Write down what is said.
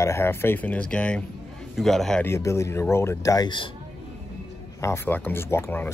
Gotta have faith in this game. You gotta have the ability to roll the dice. I feel like I'm just walking around in